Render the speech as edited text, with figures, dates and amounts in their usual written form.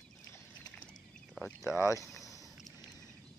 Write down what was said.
Trời trời.